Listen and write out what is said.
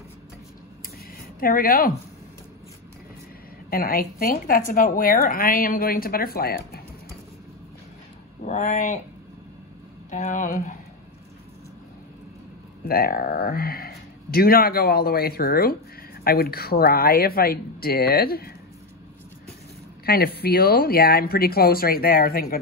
There we go. And I think that's about where I am going to butterfly it. Right down there. Do not go all the way through. I would cry if I did. Kind of feel, yeah, I'm pretty close right there, thank goodness.